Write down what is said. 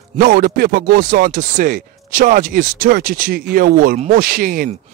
Now the paper goes on to say, charge is 33-year-old Moshane.